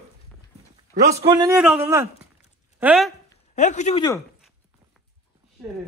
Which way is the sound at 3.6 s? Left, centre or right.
Left.